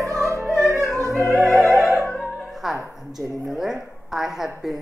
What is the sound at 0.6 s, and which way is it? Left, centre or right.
Opera, right.